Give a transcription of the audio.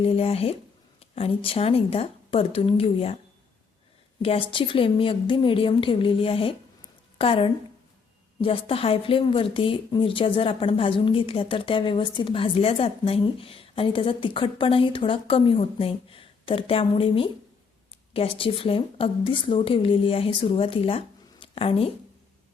आहे आणि छान एकदा परतून घेऊया. गॅसची फ्लेम मी अगदी मीडियम ठेवलेली आहे, कारण जास्त हाय फ्लेमवरती मिरच्या जर आपण भाजून घेतल्या तर त्या व्यवस्थित भाजल्या जात नाही आणि त्याचा तिखटपणाही थोडा कमी होत नाही. तर त्यामुळे मी गॅसची फ्लेम अगदी स्लो ठेवलेली आहे सुरुवातीला आणि.